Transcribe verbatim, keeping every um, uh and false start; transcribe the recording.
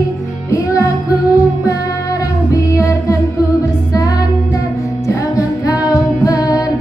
Bila ku marah biarkan ku bersandar, jangan kau pergi.